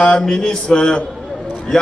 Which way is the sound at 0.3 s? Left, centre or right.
Centre.